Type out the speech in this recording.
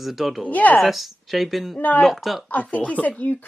A doddle. Yeah. Has SJ been locked up before? I think he said you